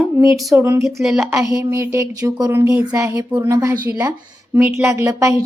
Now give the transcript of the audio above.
मीठ सोडून घेतलेलं आहे. मीठ एकजीव करून घ्यायचं आहे. पूर्ण भाजीला मीठ लागलं पाहिजे.